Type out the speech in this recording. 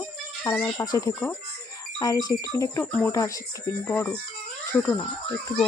আর আমার পাশে থেকো। আর এই সেফটি পিনটা একটু মোটা সেফটি পিন, বড়, ছোটো না, একটু বড়।